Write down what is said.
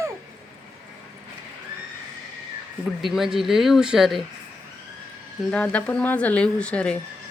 गुड्डी माझी लई हुशार आहे, दादा पण माझा लई हुशार आहे.